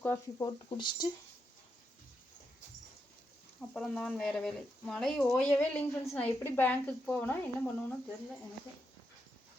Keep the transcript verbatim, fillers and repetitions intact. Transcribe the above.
Coffee போட்டு குடிச்சிட்டு அப்புறம் தான் வேறு வேலை. மழை ஓயவே இல்லைங்க ஃப்ரெண்ட்ஸ். நான் எப்படி பேங்க்குக்கு போவேனோ என்ன பண்ணுவேனோ தெரில எனக்கு.